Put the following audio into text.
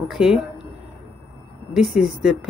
Okay, this is the